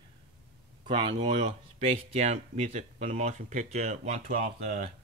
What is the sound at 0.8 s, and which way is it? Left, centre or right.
Speech, centre.